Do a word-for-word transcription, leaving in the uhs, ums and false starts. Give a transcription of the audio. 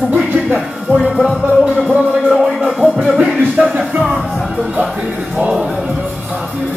Vikingler. Oyun kuralları, oyunu kurallara göre oynar komple bir işler. Sandım vaktimiz bol.